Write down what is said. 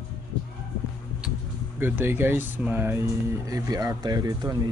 Good day guys, may AVR tayo dito ni.